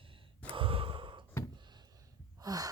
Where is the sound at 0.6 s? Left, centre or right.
Right.